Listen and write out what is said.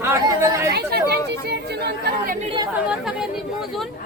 ऐका, त्यांची शेडची नोंद करून घ्या. मीडिया समोर सगळ्यांनी मोजून.